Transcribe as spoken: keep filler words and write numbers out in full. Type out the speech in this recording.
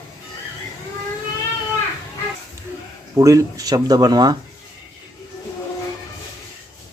पुढील शब्द बनवा.